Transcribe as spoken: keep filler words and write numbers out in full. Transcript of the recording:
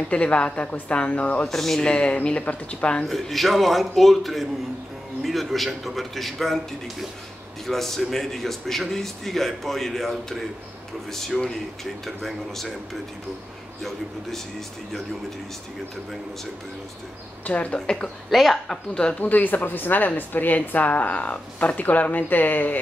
Elevata quest'anno, oltre Sì. mille, mille partecipanti. Eh, diciamo anche oltre milleduecento partecipanti di, di classe medica specialistica e poi le altre professioni che intervengono sempre, tipo gli audioprotesisti, gli audiometristi che intervengono sempre nei nostri. Certo, ecco, lei ha, appunto dal punto di vista professionale ha un'esperienza particolarmente